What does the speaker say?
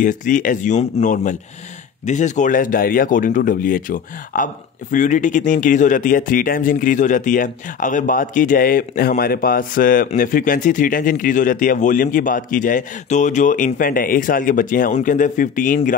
Assumed normal. This is called as diarrhoea according to WHO। अब fluidity कितनी increase हो जाती है? 3 टाइम्स इंक्रीज हो जाती है। अगर बात की जाए हमारे पास frequency 3 times increase हो जाती है। वॉल्यूम की बात की जाए तो जो इन्फेंट है, 1 साल के बच्चे हैं, उनके अंदर 15 ग्राम।